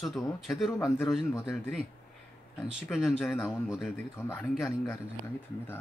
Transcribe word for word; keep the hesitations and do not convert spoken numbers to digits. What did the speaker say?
제대로 만들어진 모델들이 한 십여 년 전에 나온 모델들이 더 많은 게 아닌가 하는 생각이 듭니다.